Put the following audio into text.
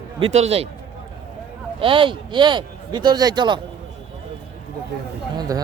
ভিতরে যাই, এই ইয়ে ভিতরে যাই, চলো। দেখেন।